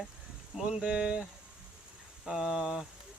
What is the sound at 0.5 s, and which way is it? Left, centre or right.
Speech, centre.